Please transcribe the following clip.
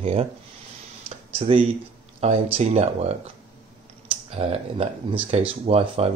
Here to the IoT network, in this case Wi-Fi.